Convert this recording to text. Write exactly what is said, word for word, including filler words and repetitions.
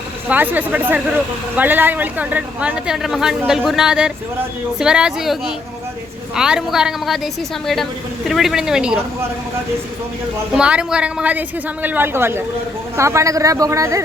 வாசி வசப்பட்ட சர்க்குரு வள்ளலாரின் வழித்தோன்றல் மரணத்தை வென்ற மகான் எங்கள் குருநாதர் சிவராஜ யோகி ஆறுமுக அரங்க மகா தேசிக சுவாமிகளிடம் திருவடி பணிந்து வேண்டுகிறோம். ஆறுமுக அரங்க மகா தேசிக சுவாமிகள் வாழ்க வாழ்க. காப்பான குருரா போகநாதர்.